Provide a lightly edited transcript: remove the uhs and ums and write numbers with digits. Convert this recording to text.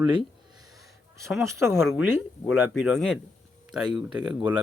সমস্ত ঘরগুলি গোলাপি রঙের, তাই ওটাকে গোলাপি।